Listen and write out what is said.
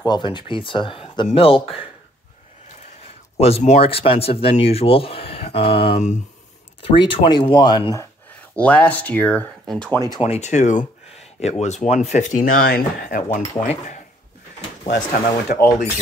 12-inch pizza. The milk was more expensive than usual. $3.21 last year in 2022. It was $1.59 at one point. Last time I went to Aldi's.